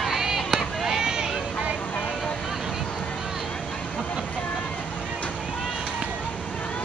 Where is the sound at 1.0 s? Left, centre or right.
Centre.